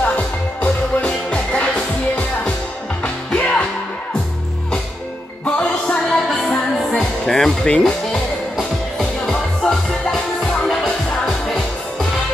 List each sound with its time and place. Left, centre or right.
0.0 s music: centre
5.4 s music: centre